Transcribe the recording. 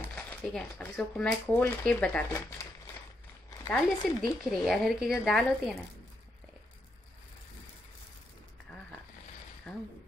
ठीक है। अब इसको मैं खोल के बताती हूँ। दाल जैसे दिख रही है, अरहर की जो दाल होती है ना, हाँ हाँ हाँ।